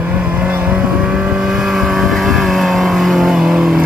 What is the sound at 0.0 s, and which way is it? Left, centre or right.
Vehicle, right.